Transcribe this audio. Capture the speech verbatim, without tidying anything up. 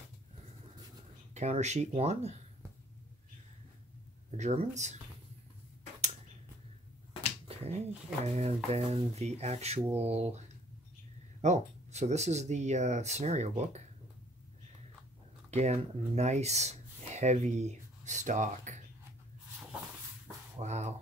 Counter sheet one, the Germans. Okay, and then the actual, oh, so this is the uh, scenario book. Again, nice, heavy stock. Wow.